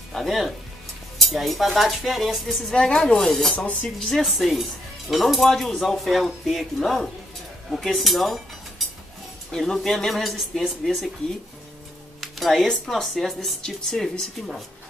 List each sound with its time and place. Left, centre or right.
0.1 s speech: centre
2.7 s a woman's voice: centre
12.2 s a woman's voice: centre